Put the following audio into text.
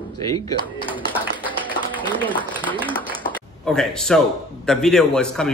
这个。 Okay, so the video was coming.